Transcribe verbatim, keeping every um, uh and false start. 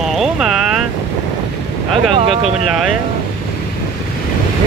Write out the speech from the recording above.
Mổ mà ở gần gần cầu Bình Lợi.